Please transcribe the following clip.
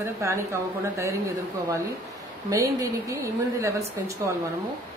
Panic అవ్వకుండా ధైర్యంగా ఎదుర్కోవాలి. మెయిన్ దీనికి ఇమ్యూనిటీ లెవెల్స్ పెంచుకోవాలి మనము.